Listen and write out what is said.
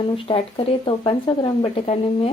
start કરીએ તો 500 ગ્રામ બટેકાને મેં